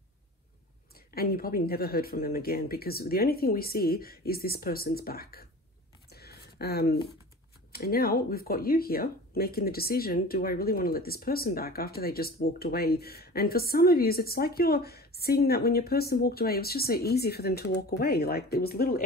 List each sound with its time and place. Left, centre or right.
0.9 s speech: left
6.0 s a sound: left
7.7 s speech: left